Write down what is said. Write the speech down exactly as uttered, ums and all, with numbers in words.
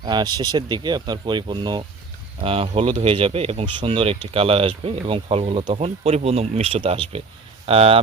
শেষের দিকে আপনার পরিপূর্ণ হলুদ হয়ে যাবে এবং সুন্দর একটি কালার আসবে এবং ফলগুলো তখন পরিপূর্ণ মিষ্টতা আসবে।